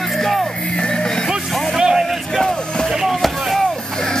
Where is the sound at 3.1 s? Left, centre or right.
Centre.